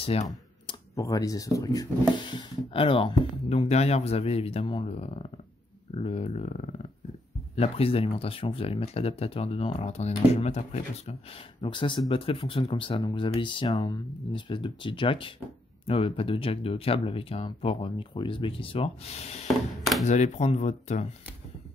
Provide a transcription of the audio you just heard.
Pour réaliser ce truc. Alors, donc derrière, vous avez évidemment la prise d'alimentation. Vous allez mettre l'adaptateur dedans. Alors attendez, non, je vais le mettre après parce que... Donc ça, cette batterie, elle fonctionne comme ça. Donc vous avez ici une espèce de petit jack. Pas de jack, de câble avec un port micro USB qui sort. Vous allez prendre votre...